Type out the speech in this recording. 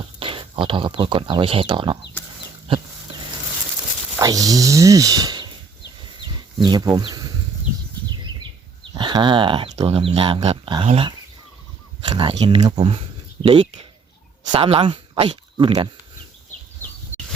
ขอถอดกระโพดก่อนเอาไว้ใช้ต่อเนาะ ฮึบ ไอ้ นี่ครับผม ตัวงามๆครับเอาละ ขนาดอีกหนึ่งครับผมเหลืออีก3หลังไปลุ้นกัน